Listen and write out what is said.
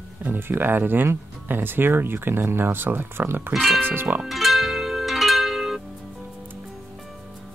And if you add it in, as here, you can then now select from the presets as well.